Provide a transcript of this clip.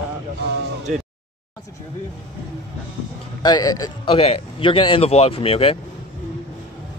Okay, you're gonna end the vlog for me, okay?